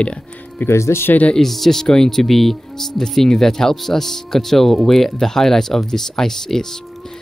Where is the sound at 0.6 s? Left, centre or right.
Left.